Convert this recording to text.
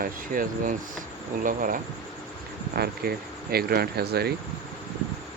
Sirajganj Ullapara RK agro and hatchery.